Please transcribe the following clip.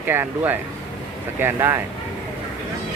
แกนด้วย สแกนได้